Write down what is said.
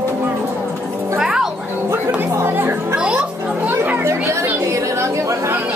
Wow. They're dedicated. I'll give them.